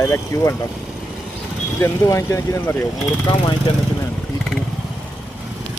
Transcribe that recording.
അതിലെ ക്യൂ ഉണ്ടോ? ഇതെന്ത് വാങ്ങിക്കാൻ നിൽക്കുന്നതെന്നറിയോ? മുറുക്കാൻ വാങ്ങിക്കാൻ നിൽക്കുന്നതാണ് ഈ ക്യൂ.